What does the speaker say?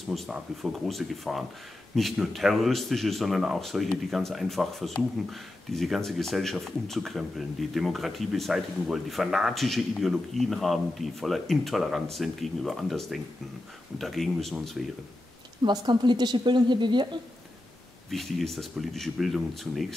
Nach wie vor große Gefahren. Nicht nur terroristische, sondern auch solche, die ganz einfach versuchen, diese ganze Gesellschaft umzukrempeln, die Demokratie beseitigen wollen, die fanatische Ideologien haben, die voller Intoleranz sind gegenüber Andersdenkenden. Und dagegen müssen wir uns wehren. Was kann politische Bildung hier bewirken? Wichtig ist, dass politische Bildung zunächst